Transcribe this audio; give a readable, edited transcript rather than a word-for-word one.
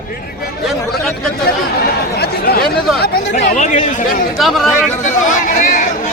ಏನ್ ಹುಡುಗಾಟ ಏನಿದು? ಏನ್ ನಿಜಾಮರ?